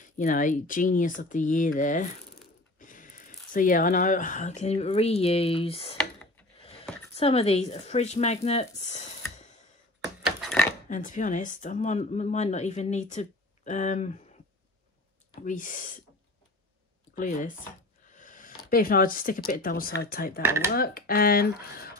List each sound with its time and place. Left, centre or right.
0.0 s speech: left
6.6 s a sound: left
7.2 s speech: left
10.0 s a sound: centre
10.9 s speech: left
15.4 s speech: left
17.1 s speech: left
18.0 s a sound: left
18.7 s speech: left
20.4 s speech: centre
20.7 s speech: left